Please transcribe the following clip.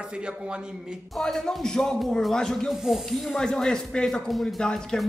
Parceria com o anime. Olha, não jogo Overwatch, joguei um pouquinho, mas eu respeito a comunidade que é